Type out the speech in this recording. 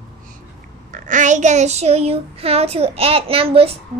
I'm gonna show you how to add numbers.